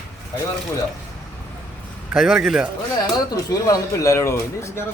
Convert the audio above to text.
കൈ വറക്കൂല. കൈ വറക്കില്ല. അതല്ല, ഞങ്ങള് തൃശ്ശൂർ വളർന്ന പിള്ളേരോടോ.